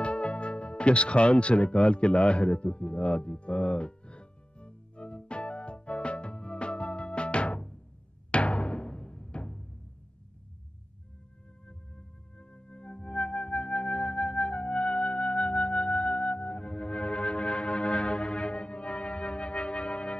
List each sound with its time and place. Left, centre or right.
0.0 s music: left
8.3 s timpani: left
12.4 s music: left